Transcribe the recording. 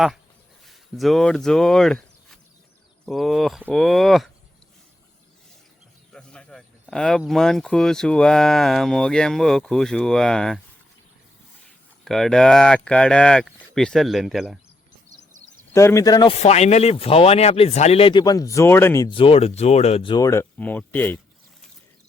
जोड जोड. ओह ओह, अब मन खुश हुआ, मोगॅम्बो खुश हुआ. कडक कडक पिसरलं ना त्याला. तर मित्रांनो, फायनली भवानी आपली झालेली आहे, ती पण जोडणी, जोड जोड जोड मोठी आहे.